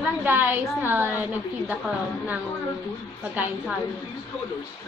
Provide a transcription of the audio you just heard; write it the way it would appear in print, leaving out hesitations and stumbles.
Lang guys, nag-feed ako ng pagkain sa kanya.